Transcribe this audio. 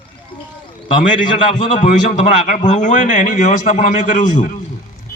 તમે રિઝલ્ટ આપશો તો ભવિષ્યમાં તમારે આગળ ભણવું હોય ને એની વ્યવસ્થા પણ અમે કરીશું.